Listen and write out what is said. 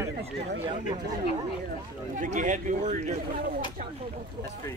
I think you had me worried there. That's pretty.